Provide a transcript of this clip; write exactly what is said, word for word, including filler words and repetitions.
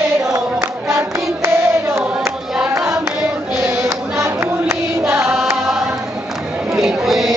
Carpintero, y hágame usted una cunita. Que